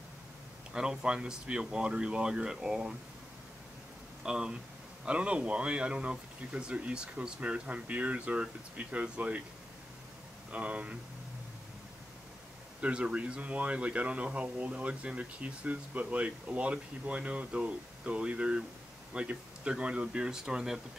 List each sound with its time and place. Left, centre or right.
0.7 s speech: centre
4.2 s speech: centre
10.5 s speech: right
12.8 s speech: centre